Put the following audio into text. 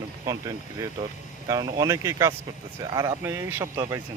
Content creator, কারণ অনেকেই কাজ করতেছে। আর আপনি এই সপ্তাহ পাইছেন।